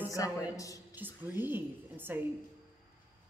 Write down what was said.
Go in, just breathe and say,